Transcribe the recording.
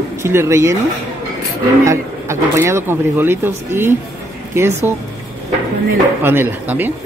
Chile relleno, acompañado con frijolitos y queso panela. Panela también.